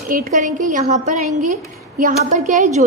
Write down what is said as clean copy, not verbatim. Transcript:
8 करेंगे, यहाँ पर आएंगे, यहाँ पर क्या है?